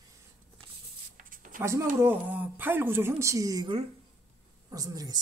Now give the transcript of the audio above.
마지막으로 파일 구조 형식을 말씀드리겠습니다.